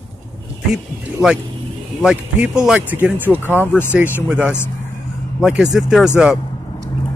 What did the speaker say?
People like to get into a conversation with us, like as if there's a